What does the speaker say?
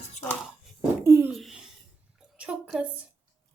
Çok kız.